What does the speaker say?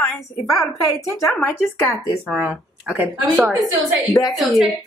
If I would have paid attention, I might just got this wrong. Okay, I mean, sorry. You can still take. Back to you.